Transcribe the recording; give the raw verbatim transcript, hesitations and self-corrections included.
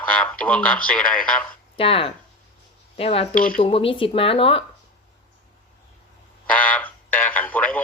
ครับ ตัวกลับซื้อได้ครับ จ้า แต่ว่าตัวตรงบ่มีสิทธิ์มาเนาะ ครับ แต่ขันผู้ใดบ่